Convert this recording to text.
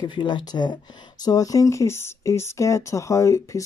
if you let it. So I think he's scared to hope. He's